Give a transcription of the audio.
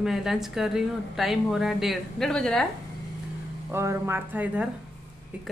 मैं लंच कर रही हूँ, टाइम हो रहा है 1:30 बज रहा है और मार्था इधर।